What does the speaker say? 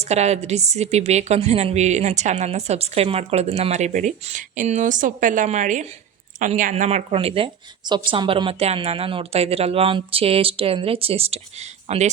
Recipe ಬೇಕು ಅಂದರೆ ನನ್ನ ಚಾನಲ್ನ ಸಬ್ಸ್ಕ್ರೈಬ್ ಮಾಡ್ಕೊಳ್ಳೋದನ್ನು ಮರಿಬೇಡಿ. ಇನ್ನು ಸೊಪ್ಪೆಲ್ಲ ಮಾಡಿ ಅವನಿಗೆ ಅನ್ನ ಮಾಡ್ಕೊಂಡಿದ್ದೆ. ಸೊಪ್ಪು ಸಾಂಬಾರು ಮತ್ತು ಅನ್ನನ ನೋಡ್ತಾ ಇದ್ದೀರಲ್ವ, ಅವ್ನ ಚೇಷ್ಟೆ ಅಂದರೆ ಚೇಷ್ಟೆ. ಒಂದೇ.